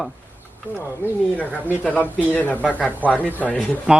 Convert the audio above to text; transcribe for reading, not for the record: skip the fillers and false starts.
ก็ไม่มีหรอกครับ มีแต่ลำปีนี่แหละมาขัดขวางนิดหน่อย อ๋อ